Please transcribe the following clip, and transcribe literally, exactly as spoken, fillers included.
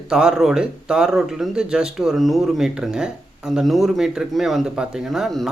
தார் ரோடு. தார் ரோட்லேருந்து ஜஸ்ட் ஒரு நூறு மீட்டருங்க. அந்த நூறு மீட்டருக்குமே வந்து பார்த்திங்கன்னா.